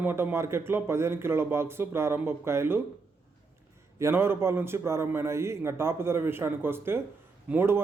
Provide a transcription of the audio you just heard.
Tomato మార్కెట్లో 15 కిలోల box ప్రారంభ కాయలు 80 రూపాయల నుంచి ప్రారంభమైనాయి. ఇంకా టాప్ ధర విషయానికి వస్తే మూడు.